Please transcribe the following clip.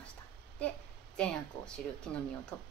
した。で、善悪を知る木の実を取っ